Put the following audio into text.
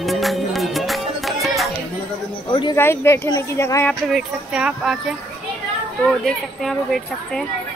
और ये गाइस बैठने की जगह है, यहाँ पे बैठ सकते हैं आप आके, तो देख सकते हैं यहाँ पे बैठ सकते हैं।